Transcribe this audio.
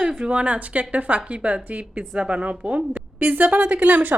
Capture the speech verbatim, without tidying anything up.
Everyone, আজকে একটা ফাঁকিবাজি পিৎজা বানাবো। পিৎজা বানাতে গেলে আমি সব।